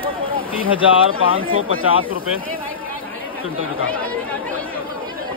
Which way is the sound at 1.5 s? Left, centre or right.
Left.